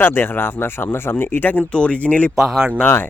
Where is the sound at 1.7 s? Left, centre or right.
Left.